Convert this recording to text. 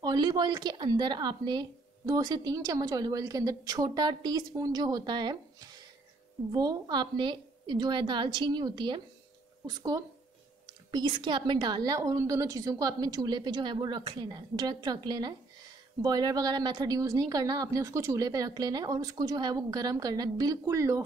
Olive oil के अंदर आपने 2 से 3 चम्मच ऑलिव ऑयल के अंदर छोटा टीस्पून जो होता है वो आपने जो है दालचीनी होती है उसको पीस के आपने डालना है और उन दोनों चीज़ों को आपने चूल्हे पे जो है वो रख लेना है, डायरेक्ट रख लेना है। बॉयलर वगैरह मेथड यूज़ नहीं करना, आपने उसको चूल्हे पे रख लेना है और उसको जो है वो गर्म करना है बिल्कुल लो।